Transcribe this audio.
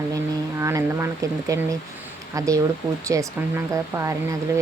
మళ్ళీ ఆనందం మనకి ఎందుకండి? ఆ దేవుడు పూజ చేసుకుంటున్నాం కదా, పారే నదిలో.